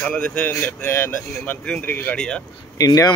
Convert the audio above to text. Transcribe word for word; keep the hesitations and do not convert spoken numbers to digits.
साला जैसे मंत्री उंत्री की गाड़ी है। इंडिया में।